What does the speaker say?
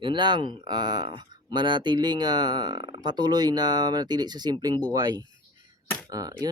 Yun lang, manatiling patuloy na manatili sa simpleng buhay. Yun.